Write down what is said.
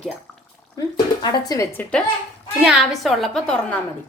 അടച്ച് വെച്ചിട്ട് ഇനി ആവശ്യമുള്ളപ്പോൾ തുറന്നാൽ മതി.